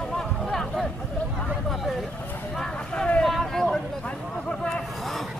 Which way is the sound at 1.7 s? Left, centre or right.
Centre.